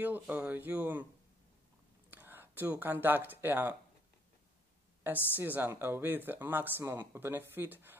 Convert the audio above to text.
You to conduct a season with maximum benefit.